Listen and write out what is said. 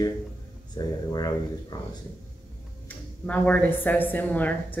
So yeah, the word I would use is promising. My word is so similar to